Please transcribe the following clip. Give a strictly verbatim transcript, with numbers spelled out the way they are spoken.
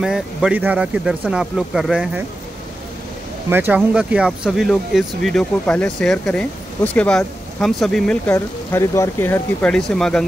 मैं बड़ी धारा के दर्शन आप लोग कर रहे हैं। मैं चाहूँगा कि आप सभी लोग इस वीडियो को पहले शेयर करें, उसके बाद हम सभी मिलकर हरिद्वार के हर की पैड़ी से माँ गंगा।